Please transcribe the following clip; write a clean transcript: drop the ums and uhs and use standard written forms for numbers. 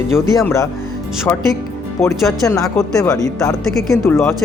যদি আমরা সঠিক পরিচর্যা না করতে পারি, তার থেকে কিন্তু লসের।